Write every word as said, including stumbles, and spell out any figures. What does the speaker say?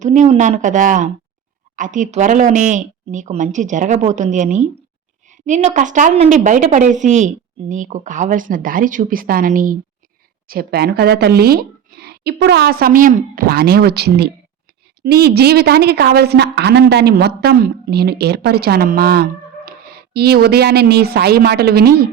చెప్తూనే ఉన్నాను కదా, అతి త్వరలోనే నీకు మంచి జరగబోతుంది అని, నిన్ను కష్టాల నుండి బయటపడేసి నీకు కావలసిన దారి చూపిస్తానని చెప్పాను కదా తల్లి. ఇప్పుడు ఆ సమయం రానే వచ్చింది. నీ జీవితానికి కావలసిన ఆనందాన్ని మొత్తం నేను ఏర్పరిచానమ్మా. ఈ ఉదయాన్నే నీ సాయి మాటలు విని.